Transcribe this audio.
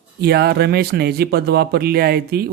या रमेशने जी पद्धत वापरली आहे ती.